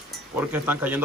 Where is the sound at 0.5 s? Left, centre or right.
Centre.